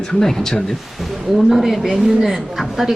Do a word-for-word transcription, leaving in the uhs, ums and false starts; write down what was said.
상당히 괜찮은데요? 오늘의 메뉴는 닭다리.